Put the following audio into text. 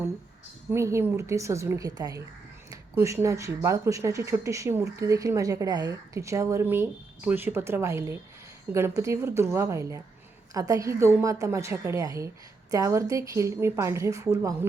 मी ही मूर्ती सजवून घेत आहे. कृष्णाची, बाळकृष्णाची छोटीशी मूर्ती देखील माझ्याकडे आहे. तिच्यावर मी तुळशीपत्र वाहिले, गणपतीवर दुर्वा वाहिल्या. आता ही गौमाता माझ्याकडे आहे, त्यावर देखील मी पांढरे फूल वाहून.